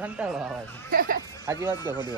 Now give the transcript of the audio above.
કંટાળો આવે છે. સાચી વાત કે ખોટી?